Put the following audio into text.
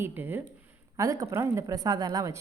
அதுக்கப்புறம் இந்த பிரசாதம்லாம் வச்சு.